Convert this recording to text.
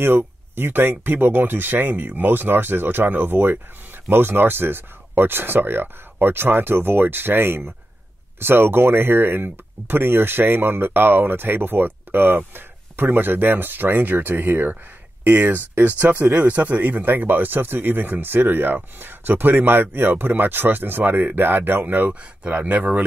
You think people are going to shame you. Most narcissists are trying to avoid, most narcissists are, sorry, y'all, are trying to avoid shame. So going in here and putting your shame on a table for pretty much a damn stranger to hear is tough to do. It's tough to even think about. It's tough to even consider, y'all. So putting my trust in somebody that I don't know, that I've never really